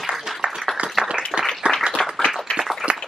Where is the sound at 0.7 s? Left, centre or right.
Centre.